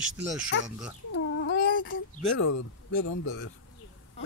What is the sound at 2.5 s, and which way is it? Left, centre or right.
A man's voice, left.